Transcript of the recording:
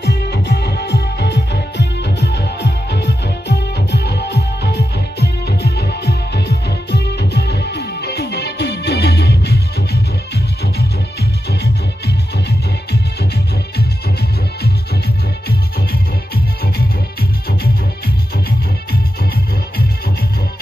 (no speech)